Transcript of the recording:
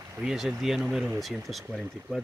Hoy es el día número 244.